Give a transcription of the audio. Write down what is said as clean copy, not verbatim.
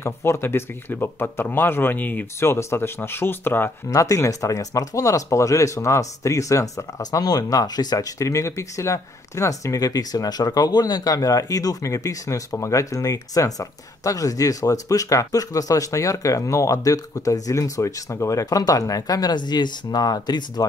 Комфортно, без каких-либо подтормаживаний, все достаточно шустро. На тыльной стороне смартфона расположились у нас три сенсора. Основной на 64 мегапикселя, 13-мегапиксельная широкоугольная камера и 2-мегапиксельный вспомогательный сенсор. Также здесь LED-вспышка. Вспышка достаточно яркая, но отдает какой-то зеленцой, честно говоря. Фронтальная камера здесь на 32